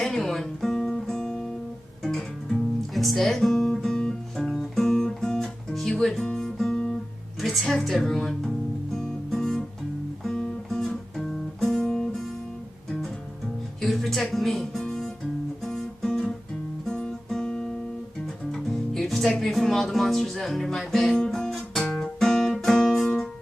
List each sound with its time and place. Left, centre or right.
0.0 s music: centre
2.9 s speech: centre
3.8 s guitar: centre
7.3 s music: centre
11.1 s guitar: centre
13.7 s music: centre
14.3 s speech: centre
15.6 s guitar: centre
18.2 s music: centre